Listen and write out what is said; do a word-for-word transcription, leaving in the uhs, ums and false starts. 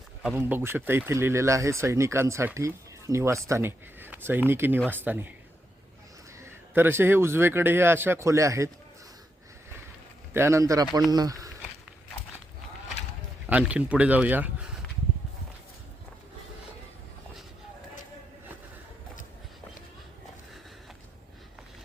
आपण बघू शकता, इथे लिहिलेलं आहे सैनिकांसाठी निवासस्थाने, सैनिकी निवासस्थाने. तर असे हे उजवीकडे हे अशा खोल्या आहेत. त्यानंतर आपण आणखीन पुढे जाऊया.